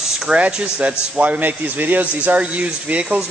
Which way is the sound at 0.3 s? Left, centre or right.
Centre.